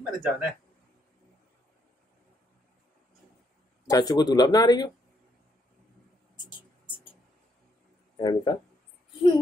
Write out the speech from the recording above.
मैंने जाना है। चाचू को दूल्हा बना रही हो? अमिका?